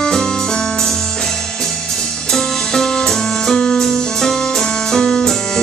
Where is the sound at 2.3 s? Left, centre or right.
Centre.